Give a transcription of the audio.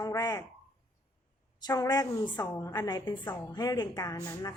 องแรกมี 2 อันไหนเป็น 2 ให้เรียงกานั้นนะคะ